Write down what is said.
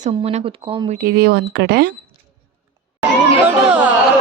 ಸುಮ್ಮನೆ ಕುತ್ಕೊಂಡ್ಬಿಟ್ಟಿದ್ದೀವಿ ಒಂದು ಕಡೆ.